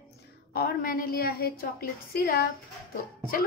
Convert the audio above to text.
और मैंने लिया है चॉकलेट सिरप। तो चलो।